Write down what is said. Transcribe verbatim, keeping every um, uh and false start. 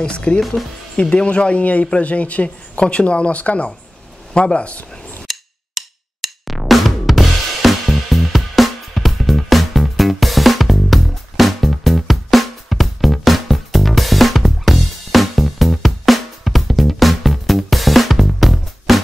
Inscrito e dê um joinha aí pra gente continuar o nosso canal. Um abraço.